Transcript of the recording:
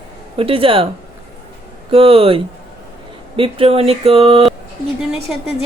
উঠে যাও। কই বিপ্রমণি কই? দিদুনের সাথে।